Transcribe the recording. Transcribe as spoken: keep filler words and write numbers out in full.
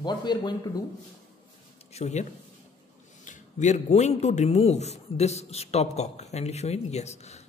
What we are going to do, show here, we are going to remove this stopcock. Kindly show it. Yes.